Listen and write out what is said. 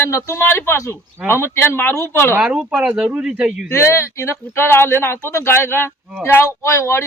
નતું મારી પાછું. અમે ટેન મારવું પડે. મારવું પડે, જરૂરી થઈ ગયું છે. તે એને કુટર આ લઈને આવતો તો ગાય ગા ત્યાં ઓય વળી.